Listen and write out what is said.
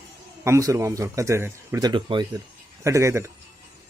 மாமா சொல்லு, மாமா சொல்லு. கத்து இப்படி தட்டு, போய் தட்டு, தட்டு, கை தட்டு.